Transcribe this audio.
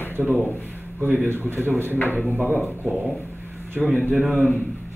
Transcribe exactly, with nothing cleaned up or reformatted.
저도 거기에 대해서 구체적으로 생각해 본 바가 없고 지금 현재는.